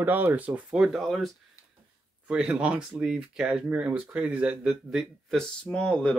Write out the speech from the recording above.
So $4 for a long sleeve cashmere. And what's crazy is that the small little